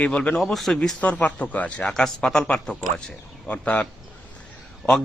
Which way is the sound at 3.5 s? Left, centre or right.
Centre.